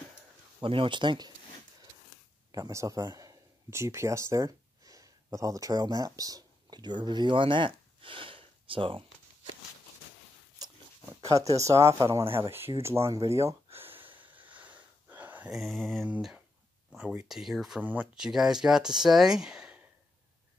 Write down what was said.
Let me know what you think. Got myself a GPS there with all the trail maps. Could do a review on that. So, I'll cut this off. I don't want to have a huge long video. And I wait to hear from what you guys got to say.